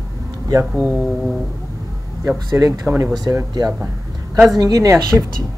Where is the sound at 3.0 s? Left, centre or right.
Right.